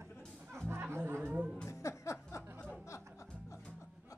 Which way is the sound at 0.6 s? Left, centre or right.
Right.